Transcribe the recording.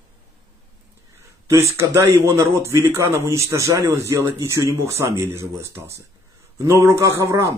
То есть, когда его народ великанов уничтожали, он сделать ничего не мог, сам еле живой остался. Но в руках Авраама.